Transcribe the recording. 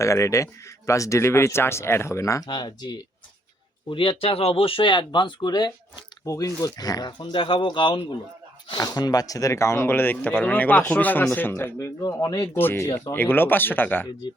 টাকা রেটে, plus delivery charge add হবে না? হ্যাঁ জি, কুরিয়ার চার্জ অবশ্যই অ্যাডভান্স করে বুকিং করতে হবে। এখন দেখাবো গাউনগুলো। এখন বাচ্চাদের গাউনগুলো দেখতে পারবেন, এগুলো খুবই সুন্দর সুন্দর। এগুলো অনেক গর্জিয়াস। এগুলোও 500 টাকা? জি।